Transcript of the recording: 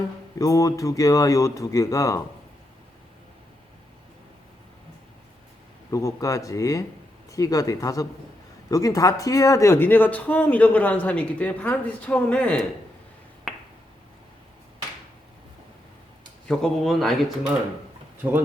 요 두 개와 요 두 개가 요거까지 T가 돼. 다섯. 여긴 다 T 해야 돼요. 니네가 처음 이런 걸 하는 사람이 있기 때문에 반드시 처음에 겪어보면 알겠지만 저건.